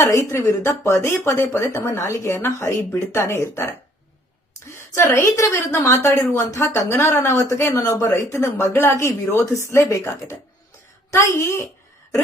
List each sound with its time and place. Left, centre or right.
0.1 s a woman's voice: left
4.8 s a woman's voice: left